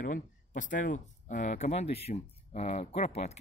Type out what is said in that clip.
Он поставил командующим Куропаткина.